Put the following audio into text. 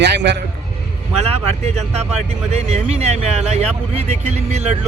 न्याय मिळाला? मला भारतीय जनता पार्टीमध्ये नेहमी न्याय मिळाला. यापूर्वी देखील मी लढलो.